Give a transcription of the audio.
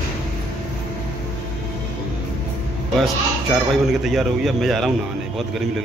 बस चारपाई बन के तैयार हो गई। अब मैं जा रहा हूँ नहाने, बहुत गर्मी लगी।